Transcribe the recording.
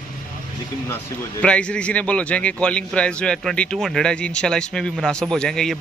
लेकिन मुनासिब हो जाएगा। प्राइस रीजनेबल हो जाएंगे। कॉलिंग प्राइस जो है 2200 है जी, इंशाल्लाह इसमें भी मुनासिब हो जाएंगे। ये।